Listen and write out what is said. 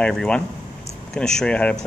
Hi everyone, I'm going to show you how to play.